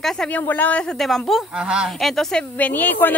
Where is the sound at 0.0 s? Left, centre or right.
Centre.